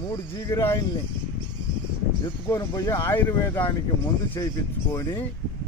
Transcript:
3 జీగిరాయిల్ని ఎత్తుకొని పోయి ఆయుర్వేదానికి మందు చేయించుకొని.